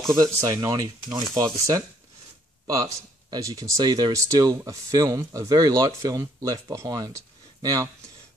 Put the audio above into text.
Of it, say 90, 95%, but as you can see, there is still a film, a very light film left behind. Now,